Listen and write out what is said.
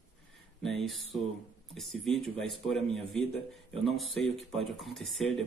Né, esse vídeo vai expor a minha vida, eu não sei o que pode acontecer.